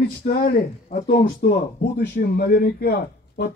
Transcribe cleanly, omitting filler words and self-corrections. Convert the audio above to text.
Мечтали о том, что в будущем наверняка.